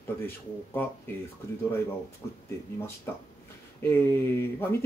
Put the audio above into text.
たでしょうか。スクリュードライバーを作ってみました。見て